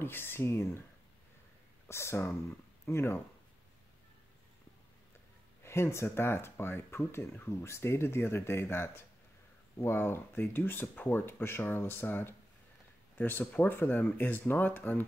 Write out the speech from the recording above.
Seen some, hints at that by Putin, who stated the other day that while they do support Bashar al-Assad, their support for them is not